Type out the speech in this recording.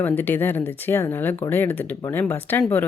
வந்துட்டே தான் இருந்துச்சு. அதனால் குடை எடுத்துகிட்டு போனேன். பஸ் ஸ்டாண்ட் போகிற.